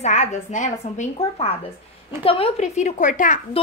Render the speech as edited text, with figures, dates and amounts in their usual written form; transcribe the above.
Pesadas, né? Elas são bem encorpadas. Então, eu prefiro cortar